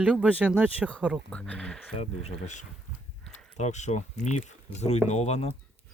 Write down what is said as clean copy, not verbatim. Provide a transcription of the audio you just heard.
Любить жіночих рук. Це дуже вище. Так що міф зруйновано.